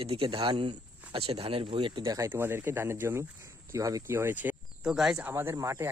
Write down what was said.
এদিকে ধান আছে, ধানের ভুঁই একটু দেখাই তোমাদেরকে, ধানের জমি কিভাবে কি হয়েছে। তো গাইজ আমাদের মাঠে।